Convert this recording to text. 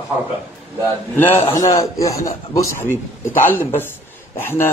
حركة. لا، إحنا بص يا حبيبي، اتعلم بس. إحنا.